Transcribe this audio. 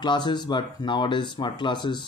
Classes, but nowadays smart classes